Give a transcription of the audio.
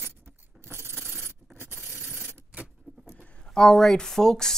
All right, folks,